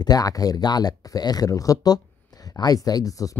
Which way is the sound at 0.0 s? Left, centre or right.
Left.